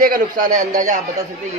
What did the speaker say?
का नुकसान है अंदाजा आप बता सकते हैं?